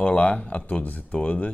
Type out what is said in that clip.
Olá a todos e todas.